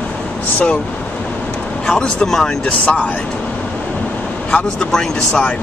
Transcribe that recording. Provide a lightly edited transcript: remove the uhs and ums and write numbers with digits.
So, how does the mind decide? How does the brain decide